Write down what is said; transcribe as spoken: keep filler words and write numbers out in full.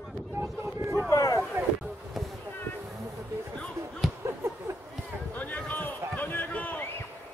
Super! Do niego! Do niego!